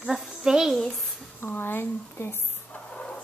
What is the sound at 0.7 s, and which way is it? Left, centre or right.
Speech, centre.